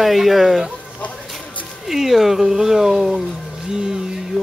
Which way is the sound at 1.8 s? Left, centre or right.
Centre.